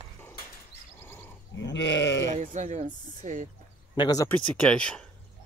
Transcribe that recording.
Jaj, ez nagyon szép. Meg az a picike is.